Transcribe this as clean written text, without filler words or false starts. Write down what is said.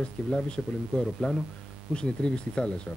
Και βλάβη σε πολεμικό αεροπλάνο που συνετρίβει στη θάλασσα.